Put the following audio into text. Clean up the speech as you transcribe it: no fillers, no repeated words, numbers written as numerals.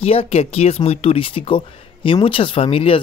Ya que aquí es muy turístico y muchas familias.